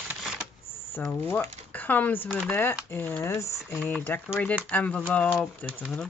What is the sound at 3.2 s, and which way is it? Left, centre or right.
Speech, left.